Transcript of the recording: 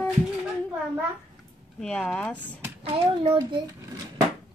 Look, Mama. Yes. I don't know this.